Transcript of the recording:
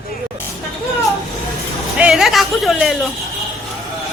এই রে, কাকু চলে এলো।